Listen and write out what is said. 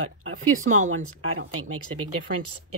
But a few small ones I don't think makes a big difference.